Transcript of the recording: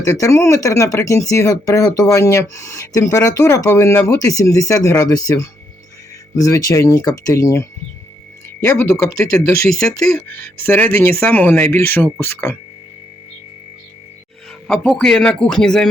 Термометр наприкінці приготування. Температура повинна бути 70 градусів в звичайній коптильні. Я буду коптити до 60 всередині самого найбільшого куска. А поки я на кухні займаюся.